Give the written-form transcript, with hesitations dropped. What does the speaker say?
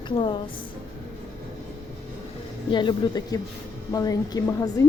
Клас. Я люблю такі маленькі магазинчики.